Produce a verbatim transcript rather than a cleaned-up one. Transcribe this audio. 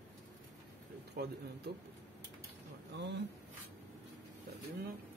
trois, deux, un, top. Voilà. J'allume.